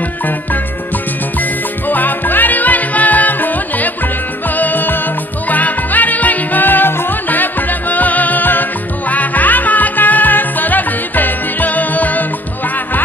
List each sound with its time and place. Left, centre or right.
1.4 s music: left